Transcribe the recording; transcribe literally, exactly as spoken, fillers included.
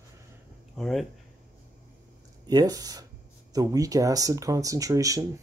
All right. If the weak acid concentration